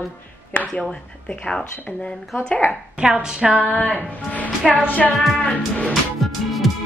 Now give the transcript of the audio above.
I'm gonna deal with the couch and then call Tara. Couch time! Couch time!